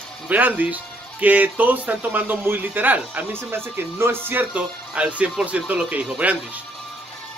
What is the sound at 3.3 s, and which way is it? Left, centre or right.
Speech, right.